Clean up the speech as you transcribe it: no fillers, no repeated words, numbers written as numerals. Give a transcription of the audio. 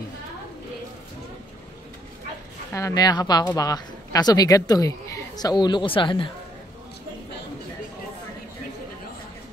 Ano, nayakap pa ako baka. Kaso may ganito eh. Sa ulo ko sana.